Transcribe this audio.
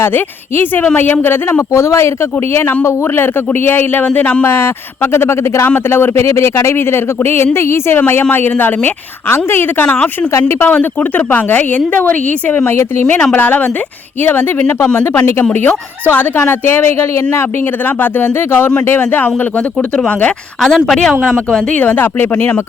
இ சேவை மையம்ங்கிறது நம்ம பொதுவாக இருக்கக்கூடிய, நம்ம ஊரில் இருக்கக்கூடிய, இல்லை வந்து நம்ம பக்கத்து பக்கத்து கிராமத்தில் ஒரு பெரிய பெரிய கடை வீதியில் இருக்கக்கூடிய எந்த இ சேவை மையமாக இருந்தாலுமே அங்கே இதுக்கான ஆப்ஷன் கண்டிப்பாக வந்து கொடுத்துருப்பாங்க. எந்த ஒரு இ சேவை மையத்துலையுமே நம்மளால் வந்து இதை வந்து விண்ணப்பம் வந்து பண்ணிக்க முடியும். ஸோ அதுக்கான தேவைகள் என்ன அப்படிங்கிறதெல்லாம் பார்த்து வந்து கவர்மெண்ட்டே வந்து அவங்களுக்கு வந்து கொடுத்துருவாங்க. அதன்படி அவங்க நமக்கு வந்து இதை வந்து அப்ளை பண்ணி நமக்கு.